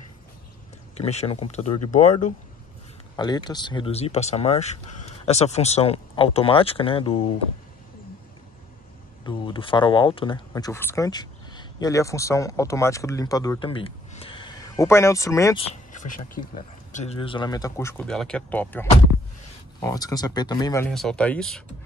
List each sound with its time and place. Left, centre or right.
0.9 s speech: centre
9.2 s speech: centre
15.7 s speech: left; by 21.6 s centre